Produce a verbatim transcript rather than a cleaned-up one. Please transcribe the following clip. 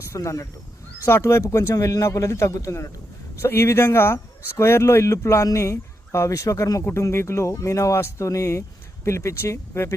వస్తుంది అన్నట్టు. సో అటువైపు కొంచెం వెళ్ళినా కొలది తగ్గుతుంది అన్నట్టు. సో ఈ విధంగా స్క్వేర్లో ఇల్లు ప్లాన్ని ఆ, విశ్వకర్మ కుటుంబీకులు మీనావాస్తుని పిలిపించి వేపి.